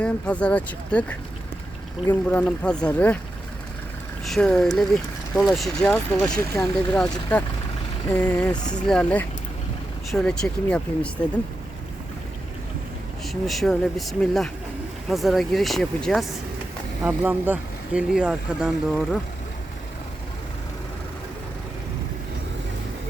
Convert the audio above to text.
Pazara çıktık. Bugün buranın pazarı. Şöyle bir dolaşacağız. Dolaşırken de birazcık da sizlerle şöyle çekim yapayım istedim. Şimdi şöyle bismillah pazara giriş yapacağız. Ablam da geliyor arkadan doğru.